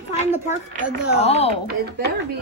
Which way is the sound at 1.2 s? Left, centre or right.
Centre.